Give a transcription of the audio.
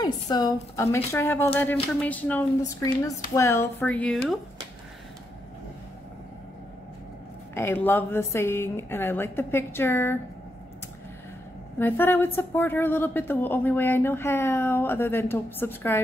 So I'll make sure I have all that information on the screen as well for you. I love the saying and I like the picture. And I thought I would support her a little bit the only way I know how, other than to subscribe.